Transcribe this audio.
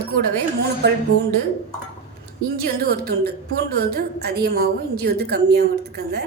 கூடவே 3 பல் பூண்டு, இஞ்சி வந்து ஒரு துண்டு. பூண்டு வந்து அதிகமாகவும் இஞ்சி வந்து கம்மியாகவும் எடுத்துக்கோங்க.